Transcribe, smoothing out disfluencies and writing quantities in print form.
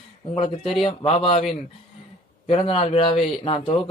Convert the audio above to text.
உங்களுக்கு தெரியும், பாபாவின் பிறந்தநாள் விழாவை நான் துவக்க.